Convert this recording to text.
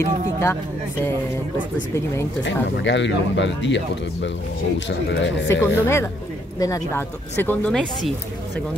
Verifica se questo esperimento è stato. Ma magari in Lombardia potrebbero usare. Secondo me, ben arrivato. Secondo me sì. Secondo